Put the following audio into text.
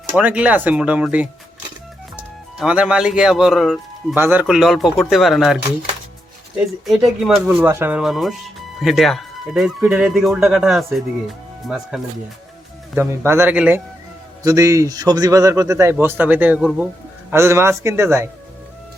অনেকগুলো আছে মোটামুটি। আমাদের মালিকে আবার বাজার করলে অল্প করতে পারে না আর কি। এই যে এটা কি মাছ বলবো আসামের মানুষ? এটা এটা পিঠের এদিকে উল্টা কাটা আছে, এদিকে মাঝখানে দিয়ে। আমি বাজার গেলে যদি সবজি বাজার করতে চাই বস্তা বেঁধে করবো, আর যদি মাছ কিনতে যাই।